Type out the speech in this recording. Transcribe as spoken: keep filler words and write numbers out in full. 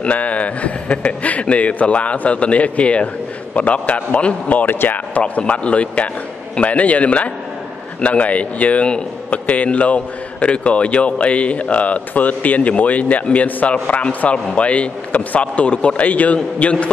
ណានេះសាលាសធនាគារបដកកើតបនបរិច្ចាគទ្រព្យសម្បត្តិលុយកាក់មែនទេយើងនេះណាហ្នឹងហើយយើងប្រគេនលោកឬក៏យកអីធ្វើទានជាមួយអ្នកមានសិលប្រាំសិលប្រាំបីកំសត់ទូរគតអីយើងយើងធ្វើ។